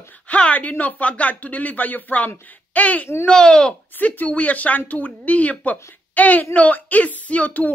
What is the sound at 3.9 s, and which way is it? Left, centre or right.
A woman's voice, left.